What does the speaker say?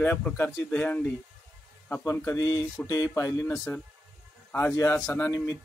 वेगळ्या प्रकारची दहीहंडी आपण कधी कुठेही पाहिली नसेल. आज या सणानिमित्त.